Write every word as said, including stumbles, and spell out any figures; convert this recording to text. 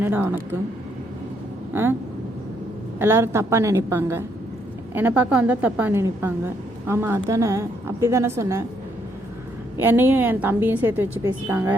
என்னடா உனக்கு? ஆ, எல்லோரும் தப்பாக நினைப்பாங்க. என்னை பார்க்க வந்தால் தப்பாக நினைப்பாங்க. ஆமாம், அதானே, அப்படி தானே சொன்னேன். என்னையும் என் தம்பியும் சேர்த்து வச்சு பேசிட்டாங்க.